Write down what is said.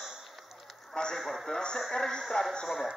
Mas a importância é registrada nesse momento.